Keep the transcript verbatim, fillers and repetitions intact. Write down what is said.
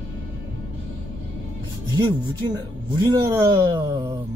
이게 우리, 우리나라.